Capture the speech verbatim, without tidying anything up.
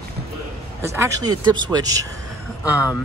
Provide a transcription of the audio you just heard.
There's actually a dip switch um,